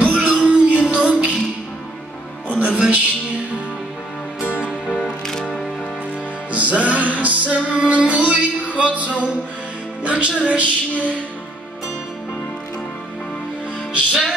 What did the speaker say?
Bolą mnie nogi, one we śnie. Za sen mój chodzą na czereśnie. Że